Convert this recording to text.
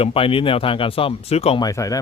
ไปนี้แนวทางการซ่อมซื้อกล่องใหม่ใส่ได้